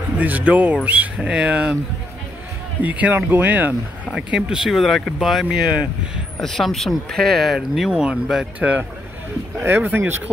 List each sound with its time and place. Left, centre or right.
0.2 s speech: right
2.8 s speech: right
4.1 s speech: centre
5.5 s speech: centre
6.4 s speech: centre
8.5 s speech: right
9.6 s speech: right